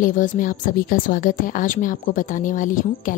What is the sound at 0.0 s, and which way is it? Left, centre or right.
A woman's voice, left.